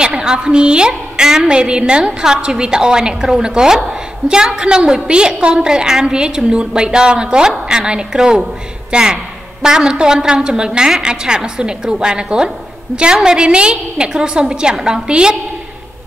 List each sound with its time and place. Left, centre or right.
0.0 s a woman's voice: centre